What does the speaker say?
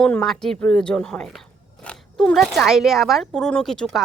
মাটির প্রয়োজন হয় না। তোমরা চাইলে আবার পুরনো কিছু।